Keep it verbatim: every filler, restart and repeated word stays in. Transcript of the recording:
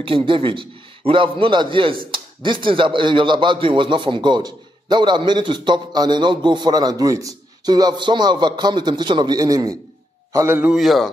King David. He would have known that, yes, these things that he was about doing was not from God. That would have made him to stop and then not go further and do it. So you have somehow overcome the temptation of the enemy. Hallelujah.